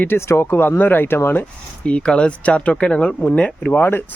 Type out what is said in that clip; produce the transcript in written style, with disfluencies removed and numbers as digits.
Stock വന്ന ഒരു ഐറ്റമാണ്. ഈ കളേഴ്സ് ചാർട്ടൊക്കെ ഞങ്ങൾ മുന്നേ ഒരുപാട്.